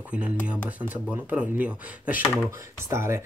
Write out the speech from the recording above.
Qui nel mio è abbastanza buono, però il mio lasciamolo stare.